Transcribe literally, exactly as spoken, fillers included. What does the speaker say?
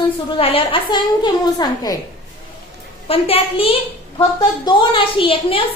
सुरू झाल्यावर असंख्य मूळ संख्या आहे, पण त्यातली फक्त दोन अशी एकमेव.